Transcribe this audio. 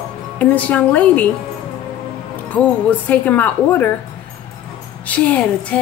And this young lady who was taking my order, she had a